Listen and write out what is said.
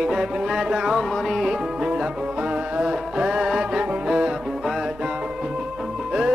بنات عمري نتلاقوا غدا، نتلاقوا غدا.